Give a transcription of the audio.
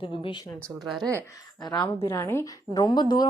விபீஷணன் சொல்கிறாரு, ராமபிரானே ரொம்ப தூரம்.